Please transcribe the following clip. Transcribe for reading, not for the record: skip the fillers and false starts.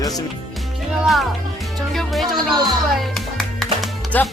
준영아, 전교부 회장 된 거 축하해. 짝.